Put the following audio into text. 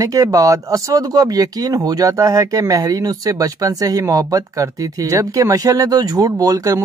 के बाद असवद को अब यकीन हो जाता है कि महरीन उससे बचपन से ही मोहब्बत करती थी, जबकि मशल ने तो झूठ बोलकर।